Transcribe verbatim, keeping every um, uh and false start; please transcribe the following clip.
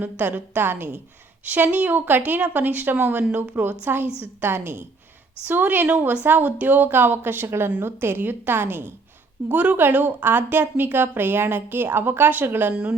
ತರುತ್ತಾನೆ. ಶನಿಯು ಕಠಿಣ ಪರಿಶ್ರಮವನ್ನು ಪ್ರೋತ್ಸಾಹಿಸುತ್ತಾನೆ. ಸೂರ್ಯನು ಹೊಸ ಉದ್ಯೋಗಾವಕಾಶಗಳನ್ನು ತೆರೆಯುತ್ತಾನೆ. ಗುರುಗಳು ಆಧ್ಯಾತ್ಮಿಕ ಪ್ರಯಾಣಕ್ಕೆ ಅವಕಾಶಗಳನ್ನು.